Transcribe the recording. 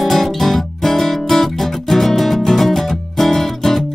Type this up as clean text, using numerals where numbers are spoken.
(no speech)